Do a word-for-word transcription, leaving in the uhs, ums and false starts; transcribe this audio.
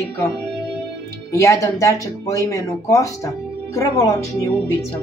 Jedan dečak po imenu Kosta, krvoločni ubica.